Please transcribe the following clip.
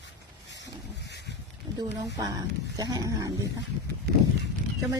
ดูน้องปลาจะให้อาหารดีคะ จะไม่